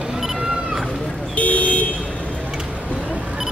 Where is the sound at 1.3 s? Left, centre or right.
Left.